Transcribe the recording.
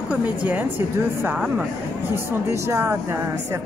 Comédiennes, ces deux femmes qui sont déjà d'un certain